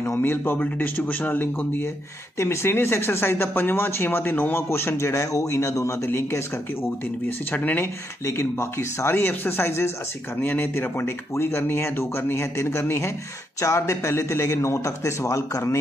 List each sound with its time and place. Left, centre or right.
0.0 s speech: left
8.3 s speech: left